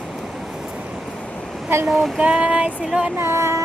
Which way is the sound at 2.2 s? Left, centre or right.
Right.